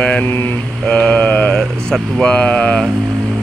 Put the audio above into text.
Satwa.